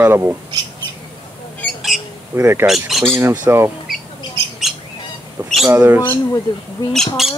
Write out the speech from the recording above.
Incredible. Look at that guy just cleaning himself. The feathers. One with the green color.